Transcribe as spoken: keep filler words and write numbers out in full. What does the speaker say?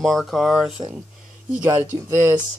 Markarth, and you gotta do this.